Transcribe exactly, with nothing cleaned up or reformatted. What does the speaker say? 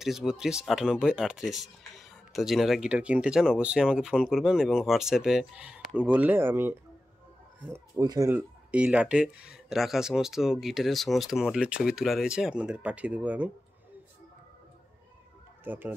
ত্রিশ বত্রিশ আটানব্বই আটত্রিশ। তো যিনারা গিটার কিনতে চান অবশ্যই আমাকে ফোন করবেন এবং হোয়াটসঅ্যাপে বললে আমি ওইখানে এই লাটে রাখা সমস্ত গিটারের সমস্ত মডেলের ছবি তোলা রয়েছে, আপনাদের পাঠিয়ে দেবো আমি। তো আপনারা।